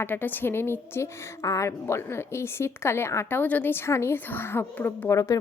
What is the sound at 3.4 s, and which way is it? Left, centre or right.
Speech, left.